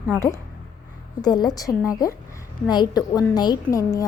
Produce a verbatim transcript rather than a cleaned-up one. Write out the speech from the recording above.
ನೋಡಿ, ಇದೆಲ್ಲ ಚೆನ್ನಾಗಿ ನೈಟ್ ಒಂದು ನೈಟ್ ನೆನೆ.